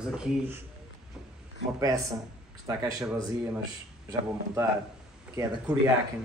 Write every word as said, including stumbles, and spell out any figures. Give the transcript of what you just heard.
Aqui uma peça que está a caixa vazia, mas já vou montar, que é da Kuryakyn.